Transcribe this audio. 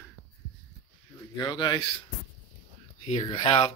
Here we go, guys. Here you have